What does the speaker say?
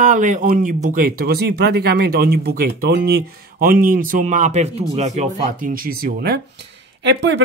Ogni buchetto, così praticamente ogni buchetto, ogni insomma apertura che ho fatto, incisione. E poi.